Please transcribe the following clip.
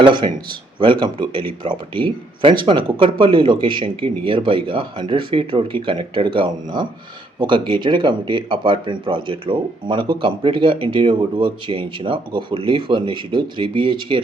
Hello friends, welcome to Eli Property. Friends, మన కూకట్పల్లి లొకేషన్కి near బైగా 100 feet రోడ్కి కనెక్టెడ్గా ఉన్న ఒక gated community apartment ప్రాజెక్ట్లో మనకు కంప్లీట్గా interior wood work చేయించిన ఒక fully furnished 3 BHK.